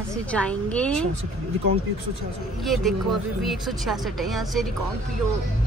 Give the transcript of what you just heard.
से जाएंगे। ये देखो अभी भी 166 है यहाँ से रिकांगपिओ।